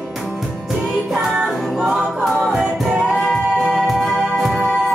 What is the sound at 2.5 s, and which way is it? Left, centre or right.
Music, centre.